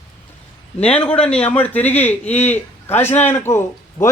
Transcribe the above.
నేను కూడా నీ అమ్మడి తిరిగి ఈ కాశీనాయనకు.